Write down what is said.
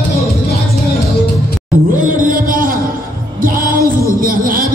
Olórí ọba Gáúsù ní Aláàbí.